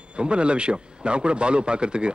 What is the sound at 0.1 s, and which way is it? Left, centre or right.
A man's voice, right.